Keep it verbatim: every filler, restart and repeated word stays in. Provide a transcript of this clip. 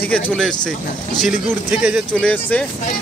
থেকে চলে এসছে, শিলিগুড়ি থেকে যে চলে এসছে।